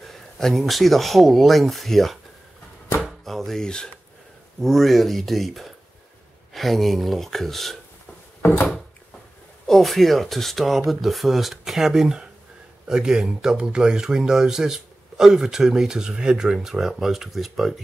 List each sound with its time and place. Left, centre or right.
0.0 s speech: centre
3.3 s speech: centre
8.4 s drawer open or close: left
9.7 s speech: centre